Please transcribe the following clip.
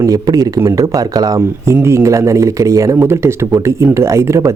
எப்படி இருக்கும் என்று பார்க்கலாம். இந்திய இங்கிலாந்து அணிகளுக்கு இடையேயான முதல் டெஸ்ட் போட்டி இன்று ஹைதராபாத்.